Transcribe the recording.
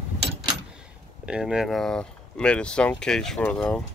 And then made a sun cage for them.